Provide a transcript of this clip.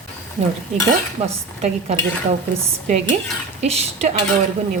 ನೋಡಿರಿ, ಈಗ ಮಸ್ತಾಗಿ ಕರ್ದಿರ್ತಾವೆ ಕ್ರಿಸ್ಪಿಯಾಗಿ. ಇಷ್ಟು ಆಗೋವರೆಗೂ ನೀವು.